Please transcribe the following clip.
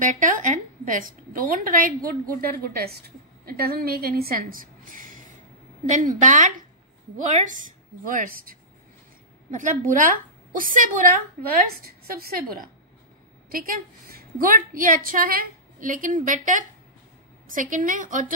Better and best. Don't write good, gooder, goodest. It doesn't make any sense. Then bad, worse, worst. मतलब बुरा, उससे बुरा, worst सबसे बुरा, ठीक है। गुड ये अच्छा है, लेकिन बेटर सेकंड में, और जो